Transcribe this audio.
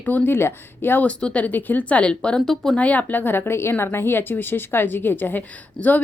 पेटवून दिल्या या वस्तू तरी देखील चालेल, परंतु पुन्हा या आपल्या घराकडे येणार नाही याची विशेष काळजी घ्यायची आहे. जो